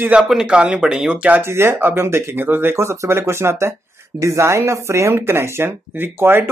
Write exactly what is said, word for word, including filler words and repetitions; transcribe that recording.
चीजें आपको निकालनी पड़ेंगी, वो क्या चीजें है अभी हम देखेंगे। तो देखो सबसे पहले क्वेश्चन आता है, design a framed connection required to।